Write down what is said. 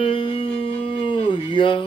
Hallelujah.